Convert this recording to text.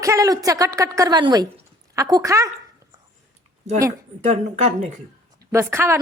ખેડેલું જ છે, કટકટ કરવાનું હોય. આખું ખા. કાઢ નાખ્યું. બસ ખાવાનું.